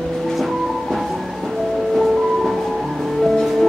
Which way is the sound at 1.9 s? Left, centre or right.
Centre.